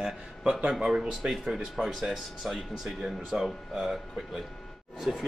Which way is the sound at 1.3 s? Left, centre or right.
Centre.